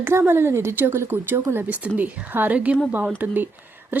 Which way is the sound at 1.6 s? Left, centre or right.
Right.